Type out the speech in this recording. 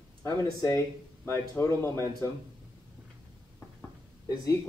I'm going to say my total momentum is equal.